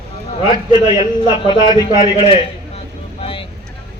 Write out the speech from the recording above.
ರಾಜ್ಯದ ಎಲ್ಲ ಪದಾಧಿಕಾರಿಗಳೇ.